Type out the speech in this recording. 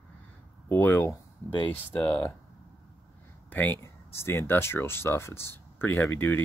Oil-based paint. It's the industrial stuff. It's pretty heavy duty.